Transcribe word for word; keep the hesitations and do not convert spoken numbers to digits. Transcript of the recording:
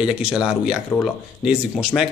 Jegyek is elárulják róla. Nézzük most meg.